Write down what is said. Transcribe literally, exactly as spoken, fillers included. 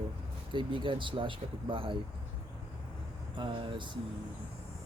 Kaibigan slash kapitbahay, uh, si.